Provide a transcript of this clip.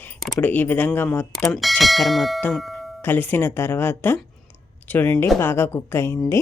ఇప్పుడు ఈ విధంగా మొత్తం చక్కెర మొత్తం కలిసిన తర్వాత చూడండి బాగా కుక్ అయింది.